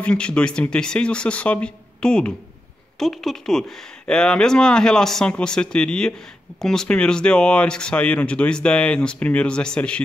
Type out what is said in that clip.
2236 você sobe tudo. Tudo, tudo, tudo. É a mesma relação que você teria com os primeiros Deores que saíram de 210, nos primeiros SLX